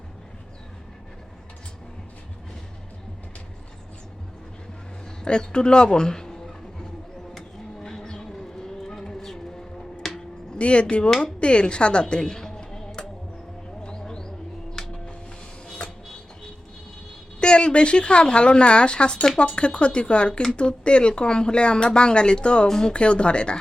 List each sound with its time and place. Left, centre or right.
5.2 s speech: left
7.8 s a sound: centre
10.6 s speech: left
13.8 s bird: centre
15.8 s music: left
17.4 s speech: left